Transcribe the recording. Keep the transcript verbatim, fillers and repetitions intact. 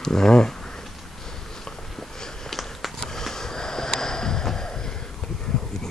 All right.